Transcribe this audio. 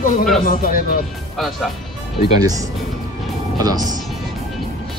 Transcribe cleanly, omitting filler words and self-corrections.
ありがとうございます。ありがとうございました。いい感じです。ありがとうございます。